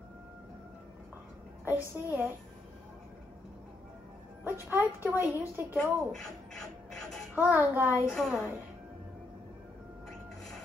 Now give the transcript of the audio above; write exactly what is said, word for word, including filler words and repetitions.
I see it. Which pipe do I use to go? Hold on, guys, hold on.